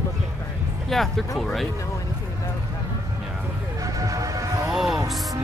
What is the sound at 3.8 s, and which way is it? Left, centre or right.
Music, right.